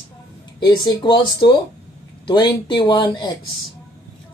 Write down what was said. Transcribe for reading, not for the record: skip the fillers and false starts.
Is equals to 21x.